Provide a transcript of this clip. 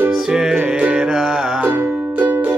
Quisiera.